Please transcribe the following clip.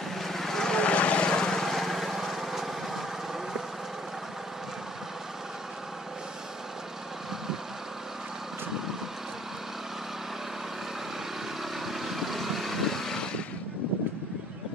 (no speech)